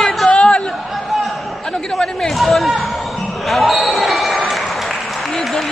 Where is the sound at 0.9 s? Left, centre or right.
Centre.